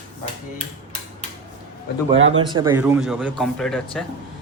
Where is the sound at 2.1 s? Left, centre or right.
Right.